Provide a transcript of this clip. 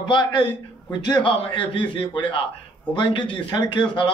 Gaba ɗai ku jefa ma APC ƙuri'a. Ubangiji sarkin sarauta.